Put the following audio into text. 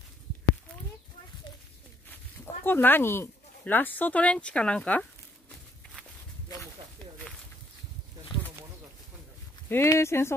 ここ何？ラストトレンチかなんか？戦争。